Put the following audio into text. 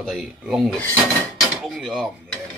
我哋燶咗，燶咗唔靚。